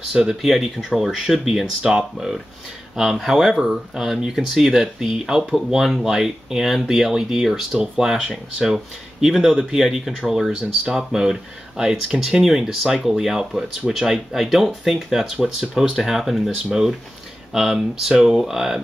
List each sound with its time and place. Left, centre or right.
0.1 s speech: centre
9.8 s speech: centre
10.6 s speech: centre
17.6 s speech: centre